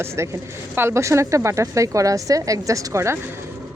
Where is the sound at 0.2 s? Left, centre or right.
Right.